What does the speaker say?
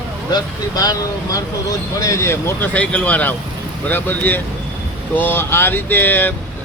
10થી 12 માણસો રોજ પડે છે મોટરસાઇકલવાળાઓ, બરાબર છે. તો આ રીતે.